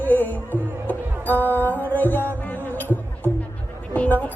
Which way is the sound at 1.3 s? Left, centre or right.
Right.